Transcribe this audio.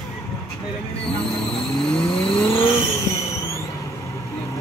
(no speech)